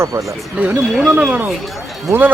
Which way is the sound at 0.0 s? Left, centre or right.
Right.